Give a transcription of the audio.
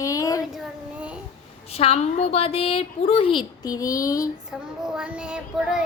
কবি ধর্মে সাম্যবাদের পুরোহিত তিনি। শম্ভুবানে।